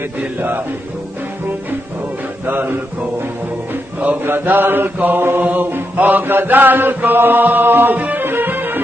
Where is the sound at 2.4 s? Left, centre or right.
Right.